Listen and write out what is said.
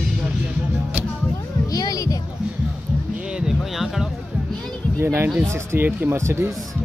ये वाली देखो, ये देखो यहाँ खड़ा। ये 1968 की मर्सिडीज़।